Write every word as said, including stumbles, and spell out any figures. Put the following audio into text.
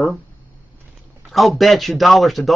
I'll bet you dollars to